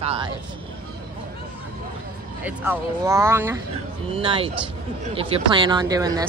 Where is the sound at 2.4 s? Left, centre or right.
Centre.